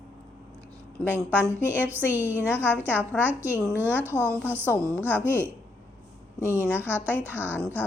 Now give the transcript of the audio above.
แบ่งปันพี่ FC นะคะพี่จ๋าพระกิ่งเนื้อทองผสมค่ะพี่ นี่นะคะ ใต้ฐานค่ะ